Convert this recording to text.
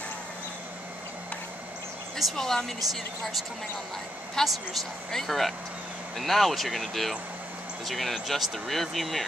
This will allow me to see the cars coming on my passenger side, right? Correct. And now what you're going to do is you're going to adjust the rear view mirror.